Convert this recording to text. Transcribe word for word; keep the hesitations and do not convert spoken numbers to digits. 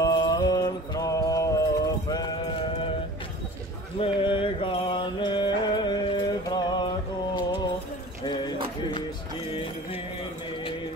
Άνθρωπε, μέγαν έβραγο εν της κινδύνης.